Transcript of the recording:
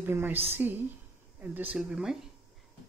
Be my C and this will be my